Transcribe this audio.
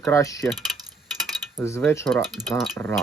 Краще з вечора на ранок.